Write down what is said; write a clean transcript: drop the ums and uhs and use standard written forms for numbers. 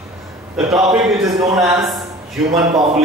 The topic which is known as human population.